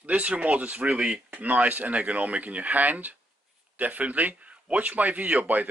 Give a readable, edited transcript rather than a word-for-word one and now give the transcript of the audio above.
This remote is really nice and ergonomic in your hand, definitely. Watch my video, by the